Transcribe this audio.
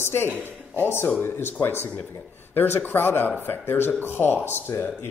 State also is quite significant. There's a crowd-out effect. There's a cost.